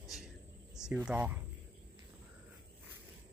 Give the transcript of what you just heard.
Siêu to.